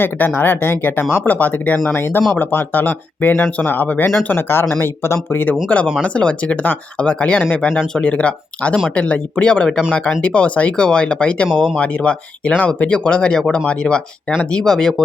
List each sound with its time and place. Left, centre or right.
0.0 s speech: left
1.9 s speech: left
4.3 s speech: left
4.8 s speech: left
5.6 s speech: left